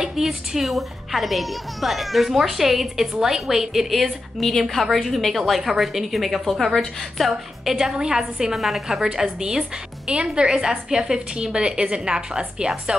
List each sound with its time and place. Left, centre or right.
0.0 s a woman's voice: centre